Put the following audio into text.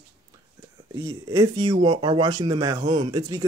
If you are watching them at home, it's because